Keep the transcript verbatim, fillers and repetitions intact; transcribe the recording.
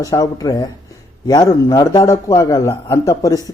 ಆಗ್ಬಿಟ್ರೆ ಯಾರು ನಡೆದಾಡೋಕ್ಕೂ ಆಗಲ್ಲ ಅಂಥ ಪರಿಸ್ಥಿತಿ.